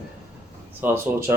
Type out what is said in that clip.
Sağ sol.